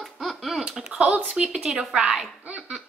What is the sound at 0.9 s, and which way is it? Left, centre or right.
Speech, right.